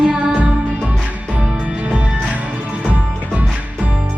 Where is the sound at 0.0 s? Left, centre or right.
Right.